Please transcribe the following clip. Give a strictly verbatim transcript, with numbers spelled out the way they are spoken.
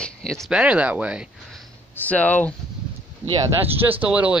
It's better that way. So, yeah, that's just a little